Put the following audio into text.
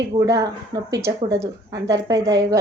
కూడా నొప్పించకూడదు. అందరిపై దయగా.